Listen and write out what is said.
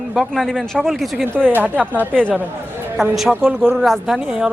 বকনা নেবেন, সকল কিছু কিন্তু এই হাটে আপনারা পেয়ে যাবেন। কারণ সকল গরুর রাজধানী এই।